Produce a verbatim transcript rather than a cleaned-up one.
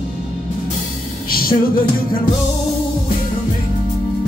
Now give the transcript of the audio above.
Sugar, you can roll with me.